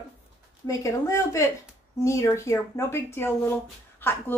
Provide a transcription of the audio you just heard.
Make it a little bit neater here. No big deal, a little hot glue.